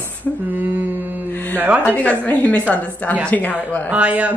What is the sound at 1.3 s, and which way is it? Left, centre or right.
Music, left.